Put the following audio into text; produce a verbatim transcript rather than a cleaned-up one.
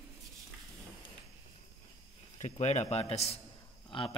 Required apparatus. ఆ.